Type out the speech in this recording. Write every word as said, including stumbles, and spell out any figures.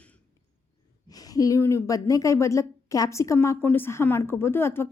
ಇಲ್ಲಿ ನೀವು ಬದನೆಕಾಯಿ ಬದಲು ಕ್ಯಾಪ್ಸಿಕಮ್ ಹಾಕ್ಕೊಂಡು ಸಹ ಮಾಡ್ಕೋಬೋದು ಅಥವಾ.